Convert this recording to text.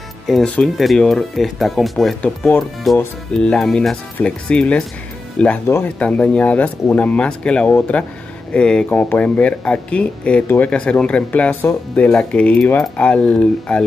En su interior está compuesto por dos láminas flexibles. Las dos están dañadas, una más que la otra. Como pueden ver aquí, tuve que hacer un reemplazo de la que iba al